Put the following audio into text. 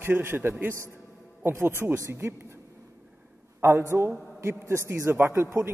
Kirche denn ist und wozu es sie gibt. Also gibt es diese Wackelpudding.